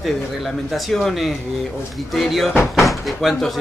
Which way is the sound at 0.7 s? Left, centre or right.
Centre.